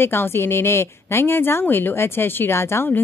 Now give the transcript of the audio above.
စစ်ကောင်စီအနေနဲ့ နိုင်ငံခြားငွေလိုအပ်ချက်ရှိတာကြောင့်